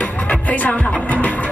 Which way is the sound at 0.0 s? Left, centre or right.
Left.